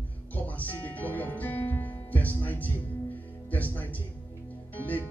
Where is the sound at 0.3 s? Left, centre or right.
Left.